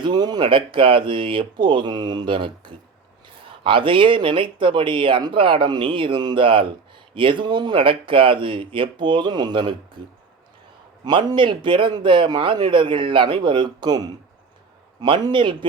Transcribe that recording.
எதுவும் நடக்காது எப்போதும் உந்தனுக்கு. அதையே நினைத்தபடி அன்றாடம் நீ இருந்தால் எதுவும் நடக்காது எப்போதும் உந்தனுக்கு. மண்ணில் பிறந்த மானிடர்கள் அனைவருக்கும் மண்ணில்.